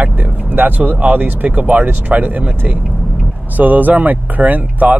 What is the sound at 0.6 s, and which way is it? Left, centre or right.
Speech, right.